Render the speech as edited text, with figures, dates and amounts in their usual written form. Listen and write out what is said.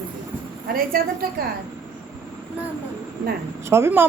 আর এই চাদরটা কার? না। সবই।